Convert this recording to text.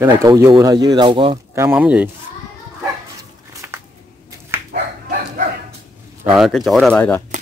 Cái này câu vui thôi chứ đâu có cá mắm gì. Rồi cái chổi ra đây rồi.